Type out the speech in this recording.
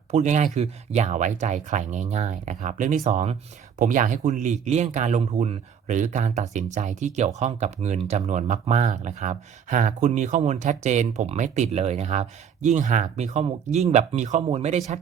พูดง่ายๆ คืออย่าไว้ใจใครง่ายๆนะครับ เรื่องที่ 2 ผมอยากให้คุณหลีกเลี่ยงการลงทุน หรือการตัดสินใจที่เกี่ยวข้องกับเงินจำนวนมากๆนะครับ หากคุณมีข้อมูลชัดเจนผมไม่ติดเลยนะครับ ยิ่งหากมีข้อมูลยิ่งแบบมีข้อมูลไม่ได้ชัด